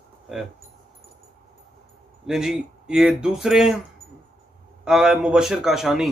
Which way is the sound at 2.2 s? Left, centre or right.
Centre.